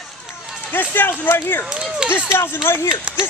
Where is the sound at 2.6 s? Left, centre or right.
Left.